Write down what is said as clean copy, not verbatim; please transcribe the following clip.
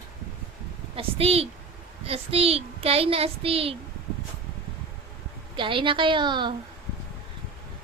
Astig! Astig! Kain na, astig! Kain na kayo!